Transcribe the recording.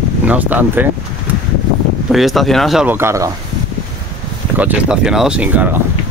No obstante, voy a estacionar salvo carga. Coche estacionado sin carga.